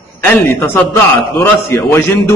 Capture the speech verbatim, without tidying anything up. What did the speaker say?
قال لي تصدعت لوراسيا وجندو.